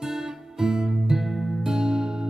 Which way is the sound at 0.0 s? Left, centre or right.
Centre.